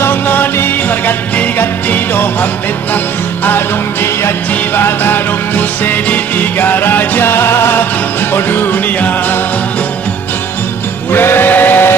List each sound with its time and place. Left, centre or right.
0.0 s music: left
3.4 s music: left
11.1 s steam whistle: left